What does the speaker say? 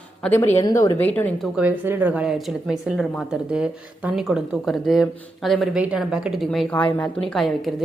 அதே மாதிரி எந்த ஒரு வெயிட்டும் நீங்கள் தூக்கவே, சிலிண்டர் காலி ஆயிடுச்சு, இந்த மாதிரி சிலிண்டர் மாற்றுறது, தண்ணி குடம் தூக்குறது, அதே மாதிரி வெயிட்டான பக்கெட்டு தூக்கி காய மேலே துணி காய வைக்கிறது.